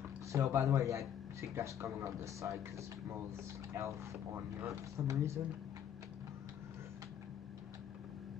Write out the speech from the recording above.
So, by the way, I suggest going on this side because Mole's elf on Europe for some reason.